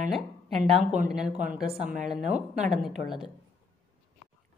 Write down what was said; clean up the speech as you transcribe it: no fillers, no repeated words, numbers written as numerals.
രണ്ടാം കോണ്ടിനെന്റൽ കോൺഗ്രസ് സമ്മേളനവും നടന്നിട്ടുള്ളത്.